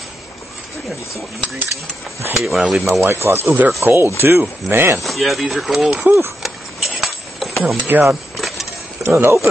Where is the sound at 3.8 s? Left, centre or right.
Right.